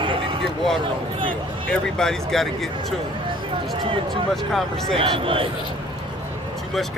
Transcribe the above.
We don't need to get water on the field. Everybody's got to get in tune. There's too much conversation. Too much.